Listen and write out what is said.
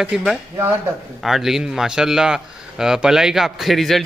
अकीब भाई? ये 8 दांत पे। 8, लेकिन माशाल्लाह पलाई का आपके रिजल्ट।